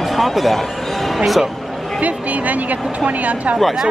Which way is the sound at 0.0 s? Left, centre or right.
Centre.